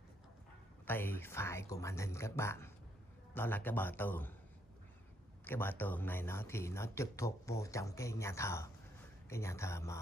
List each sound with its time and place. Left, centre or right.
0.8 s speech: centre
5.4 s speech: centre